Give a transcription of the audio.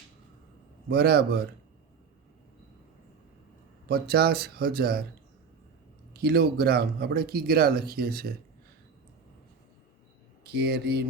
બરાબર 50,000 કિલોગ્રામ, આપણે કિગ્રા લખીએ છીએ, કેરી.